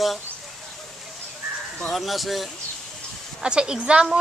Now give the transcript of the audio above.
बहाना से। अच्छा, एग्जाम।